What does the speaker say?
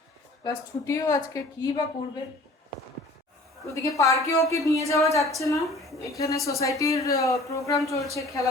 Plus ছুটিও আজকে, কী বা করবে। ওদিকে পার্কে ওকে নিয়ে যাওয়া যাচ্ছে না, এখানে সোসাইটির প্রোগ্রাম চলছে, খেলা।